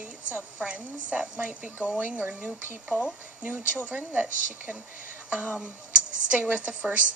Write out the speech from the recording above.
Of friends that might be going or new people, new children that she can stay with the first.